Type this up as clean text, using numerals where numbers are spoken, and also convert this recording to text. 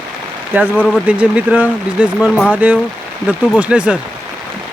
त्याचबरोबर त्यांचे मित्र बिझनेसमन महादेव दत्तू भोसले सर.